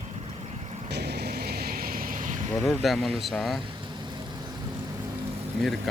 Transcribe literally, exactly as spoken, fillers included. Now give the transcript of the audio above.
ಗೊರೂರು ಡ್ಯಾಮಲ್ಲೂ ಸಹ ನೀರು.